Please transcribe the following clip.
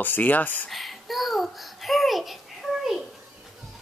See us? No, hurry, hurry.